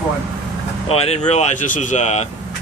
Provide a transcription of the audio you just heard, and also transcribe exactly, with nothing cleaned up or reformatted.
Oh, I didn't realize this was uh,